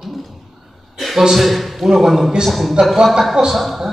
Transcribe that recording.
Entonces, uno cuando empieza a juntar todas estas cosas,